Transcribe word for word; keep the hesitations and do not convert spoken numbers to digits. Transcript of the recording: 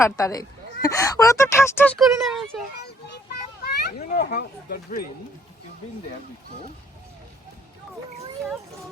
আর তারেক, ওরা তো ঠাস ঠাস করে নেমেছে। You know how the dream, you've been there before.